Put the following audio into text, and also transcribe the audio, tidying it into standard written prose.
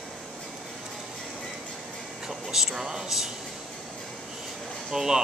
A couple of straws. Voila.